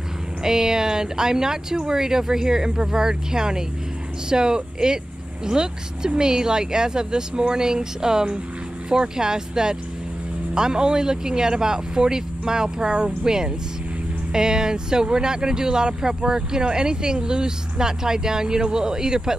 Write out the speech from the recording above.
And I'm not too worried over here in Brevard County. So it looks to me like as of this morning's forecast that I'm only looking at about 40 mile per hour winds. And so we're not going to do a lot of prep work. You know, anything loose, not tied down, you know, we'll either put